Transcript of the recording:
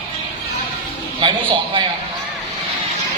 ไหนหมู่2ใครอ่ะ